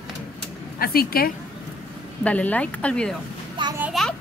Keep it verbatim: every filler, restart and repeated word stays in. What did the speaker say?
Así que dale like al video. Dale like.